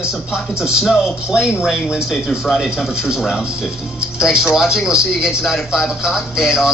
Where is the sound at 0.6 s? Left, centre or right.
Centre.